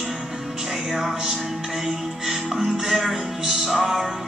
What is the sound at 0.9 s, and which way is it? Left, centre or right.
Music, centre.